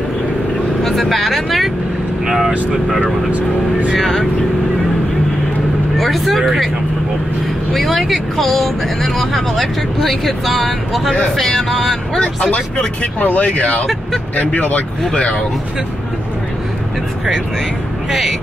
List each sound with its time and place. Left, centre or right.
0.8 s vehicle: centre
2.2 s speech: centre
3.0 s speech: right
3.9 s speech: centre
5.9 s speech: centre
7.7 s speech: centre
12.2 s speech: left